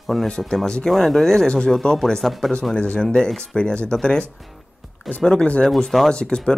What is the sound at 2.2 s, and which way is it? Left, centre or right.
Speech, centre.